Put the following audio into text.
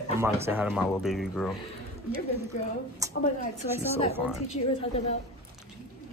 I'm about to say hi to my little baby girl. Your baby girl. Oh my god, so I saw She's so fine. that one teacher you were talking about.